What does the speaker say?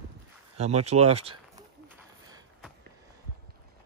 Not much left.